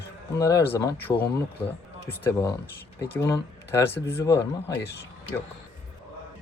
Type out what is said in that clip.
Bunlar her zaman çoğunlukla üste bağlanır. Peki bunun tersi düzü var mı? Hayır. Yok.